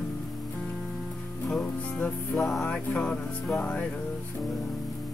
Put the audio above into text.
Hopes that fly caught in spider's web.